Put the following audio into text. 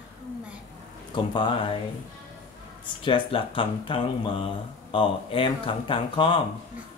Không mệt. Không phải. Stress là căng thẳng mà. Ồ, em căng thẳng không?